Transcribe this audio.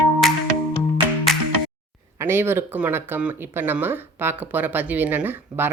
அனைவருக்கும் வணக்கம். இப்போ நம்ம பார்க்க போகிற பதிவு என்னென்னா,